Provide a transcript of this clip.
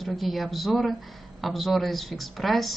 Другие обзоры, обзоры из Fix Price.